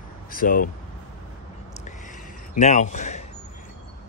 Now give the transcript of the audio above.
So now,